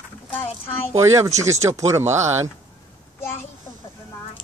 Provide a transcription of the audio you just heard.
You gotta tie them. Well, yeah, but you can still put them on. Yeah, he can put them on.